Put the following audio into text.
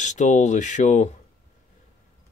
Stole the show.